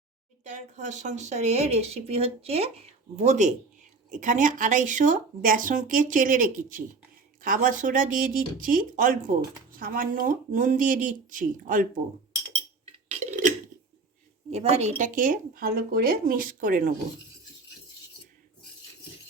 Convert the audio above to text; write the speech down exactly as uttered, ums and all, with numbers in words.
তার ঘর সংসারের রেসিপি হচ্ছে বোঁদে। এখানে আড়াইশো বেসনকে চেলে রেখেছি। খাবার সোডা দিয়ে দিচ্ছি অল্প, সামান্য নুন দিয়ে দিচ্ছি অল্প। এবার এটাকে ভালো করে মিক্স করে নেব।